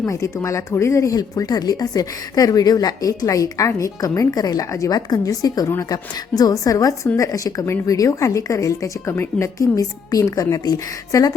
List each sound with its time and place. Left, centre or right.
0.0 s a woman's voice: left
4.4 s a woman's voice: left
5.2 s a woman's voice: left